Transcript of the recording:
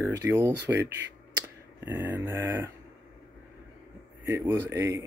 Here's the old switch, and it was a